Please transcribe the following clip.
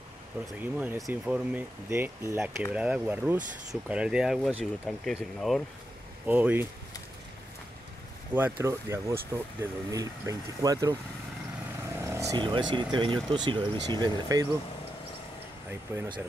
Proseguimos en este informe de la quebrada Guarrús, su canal de aguas y su tanque desalinador. Hoy, 4 de agosto de 2024. Si lo ves, TV en YouTube, si lo ves visible en el Facebook, ahí pueden observar.